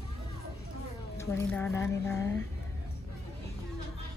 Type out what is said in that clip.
$29.99.